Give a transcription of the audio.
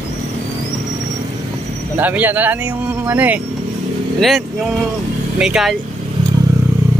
Ang dami yan. Wala na yung ano eh. Ano yun? Yung may kay.